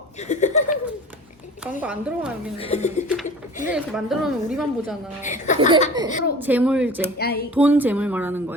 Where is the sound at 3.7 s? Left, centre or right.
Centre.